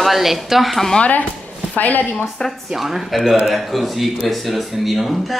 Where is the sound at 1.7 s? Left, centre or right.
Left.